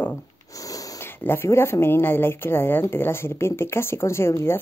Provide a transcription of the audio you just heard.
La figura femenina de la izquierda delante de la serpiente casi con seguridad.